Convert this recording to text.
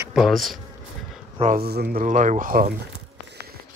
Buzz rather than the low hum.